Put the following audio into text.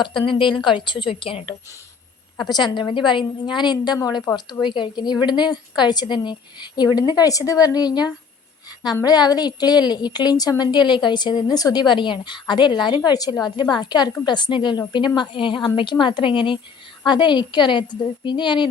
പുറത്തുനിന്ന് എന്തെങ്കിലും കഴിച്ചോ ചോദിക്കാൻ കേട്ടോ. അപ്പോൾ ചന്ദ്രമതി പറയുന്നത്, ഞാൻ എന്താ മോളെ പുറത്ത് പോയി കഴിക്കുന്നത്, ഇവിടുന്ന് കഴിച്ചത് തന്നെ. ഇവിടുന്ന് കഴിച്ചത് പറഞ്ഞു കഴിഞ്ഞാൽ നമ്മൾ രാവിലെ ഇഡ്ഡലിയല്ലേ, ഇഡ്ഡലിയും ചമ്മന്തിയല്ലേ കഴിച്ചതെന്ന് ശ്രുതി പറയുകയാണ്. അതെല്ലാവരും കഴിച്ചല്ലോ, അതിൽ ബാക്കി ആർക്കും പ്രശ്നമില്ലല്ലോ, പിന്നെ അമ്മയ്ക്ക് മാത്രം എങ്ങനെ, അതെനിക്കും അറിയാത്തത്. പിന്നെ ഞാൻ.